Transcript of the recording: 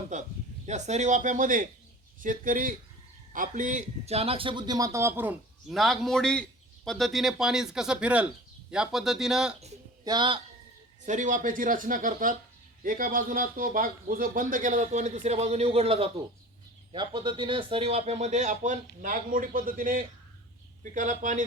म्हणतात. त्या सरी वाफ्यामध्ये शेतकरी आपली चाणाक्ष बुद्धिमत्ता वापरून नागमोडी पद्धतीने पाणी कसं फिरल या पद्धतीनं त्या सरी वाफ्याची रचना करतात. एका बाजूला तो भाग बंद केला जातो आणि दुसऱ्या बाजूने उघडला जातो. या पद्धतीने सरी वाफ्यामध्ये आपण नागमोडी पद्धतीने पिकाला पाणी.